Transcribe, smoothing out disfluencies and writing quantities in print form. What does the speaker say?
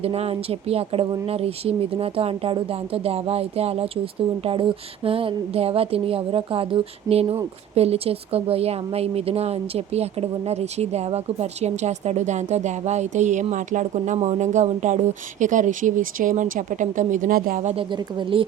మిథున అని చెప్పి అక్కడ ఉన్న రిషి మిథునతో అంటాడు. దాంతో దేవా అయితే అలా చూస్తూ ఉంటాడు. దేవా తిను ఎవరో కాదు, నేను పెళ్లి చేసుకోబోయే అమ్మాయి మిథున అని చెప్పి అక్కడ ఉన్న రిషి దేవాకు పరిచయం చేస్తాడు. దాంతో దేవా అయితే ఏం మాట్లాడుకున్నా మౌనంగా ఉంటాడు. ఇక రిషి విష్ చేయమని చెప్పడంతో మిథున దేవా దగ్గరికి వెళ్ళి.